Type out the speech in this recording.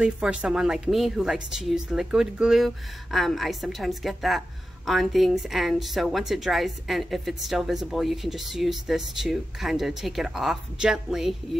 For someone like me who likes to use liquid glue, I sometimes get that on things, and so once it dries and if it's still visible, you can just use this to kind of take it off gently.